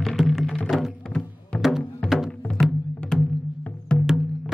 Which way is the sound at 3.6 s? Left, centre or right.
Centre.